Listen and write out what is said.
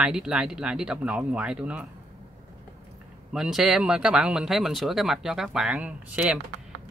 Dislike, dislike, dislike ông nội ngoại tụi nó. Mình xem các bạn, mình thấy mình sửa cái mạch cho các bạn xem.